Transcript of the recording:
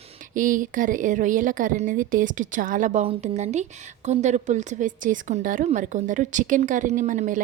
ఈ కర్రీ రొయ్యల కర్రీ అనేది టేస్ట్ చాలా బాగుంటుందండి. కొందరు పులుసు వేసి చేసుకుంటారు, మరి కొందరు చికెన్ కర్రీని మనం ఎలా